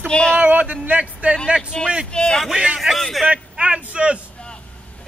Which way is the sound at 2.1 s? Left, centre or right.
Left.